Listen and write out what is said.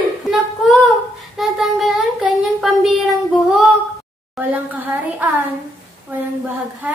Naku! Natanggal ang kanyang pambirang buhok. Walang kaharian, walang bahaghari.